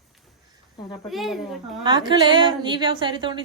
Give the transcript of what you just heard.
ಹಾಕಳೆ, ನೀವ್ ಯಾವ ಸ್ಯಾರಿ ತಗೊಂಡಿದ್ದೀರಿ?